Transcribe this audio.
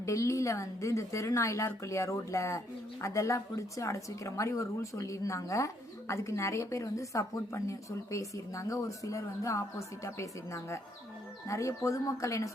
டெல்லியில் வந்து இந்த தெருநாயெல்லாம் இருக்கும் இல்லையா ரோட்ல, அதெல்லாம் பிடிச்சி அடைச்சி வைக்கிற மாதிரி ஒரு ரூல் சொல்லியிருந்தாங்க. அதுக்கு நிறைய பேர் வந்து சப்போர்ட் பண்ணி சொல்லி பேசியிருந்தாங்க. ஒரு சிலர் வந்து ஆப்போசிட்டாக பேசியிருந்தாங்க. நிறைய பொதுமக்கள் என்ன.